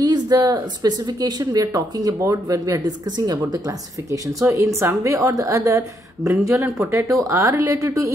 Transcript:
Is the specification we are talking about when we are discussing about the classification. So in some way or the other, brinjal and potato are related to